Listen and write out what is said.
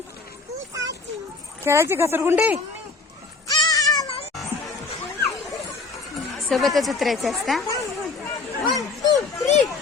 खेळायची घसरगुंडी. सोबतच उतरायचं असता.